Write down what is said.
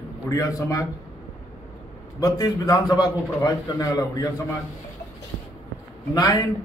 उड़िया समाज, 32 विधानसभा को प्रभावित करने वाला उड़िया समाज, 9.